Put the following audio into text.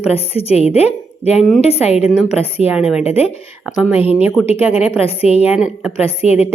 Press ചെയ്ത് രണ്ട് സൈഡിൽ നിന്നും പ്രസ് ചെയ്യാണ് വേണ്ടത്. അപ്പം മെഹന്യ കുട്ടിക്ക് അങ്ങനെ പ്രസ് ചെയ്തിട്ട്.